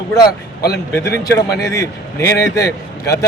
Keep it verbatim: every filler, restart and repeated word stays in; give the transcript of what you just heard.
కూడా వాళ్ళని బెదిరించడం అనేది నేనైతే గత.